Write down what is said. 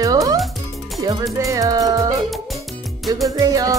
여보세요? 누구세요?